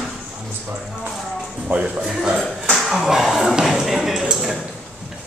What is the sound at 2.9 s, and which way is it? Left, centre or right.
Speech, centre.